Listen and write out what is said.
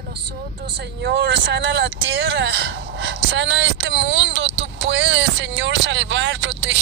Nosotros, Señor, sana la tierra, sana este mundo. Tú puedes, Señor, salvar, proteger.